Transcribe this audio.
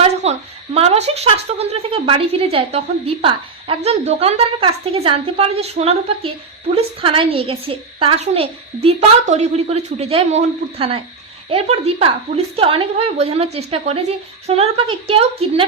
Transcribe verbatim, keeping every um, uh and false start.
যখন মানসিক স্বাস্থ্যকেন্দ্র থেকে বাড়ি ফিরে যায়, তখন দীপা একজন দোকানদারের কাছ থেকে জানতে পারে যে সোনারূপাকে পুলিশ থানায় নিয়ে গেছে। তা শুনে দীপাও তড়িঘড়ি করে ছুটে যায় মোহনপুর থানায়। এরপর দীপা পুলিশকে অনেকভাবে বোঝানোর চেষ্টা করে যে সোনারূপাকে কেউ কিডন্যাপ।